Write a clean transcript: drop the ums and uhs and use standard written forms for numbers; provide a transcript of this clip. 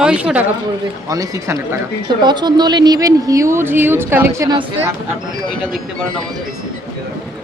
600 টাকা পড়বে। অনলি 600 টাকা। তো পছন্দ হলে নিবেন, huge huge collection আছে। আপনারা এটা দেখতে পারেন আমাদের।